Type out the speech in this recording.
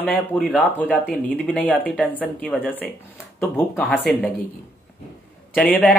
है, पूरी रात हो जाती है, नींद भी नहीं आती टेंशन की वजह से, तो भूख कहाँ से लगेगी। चलिए।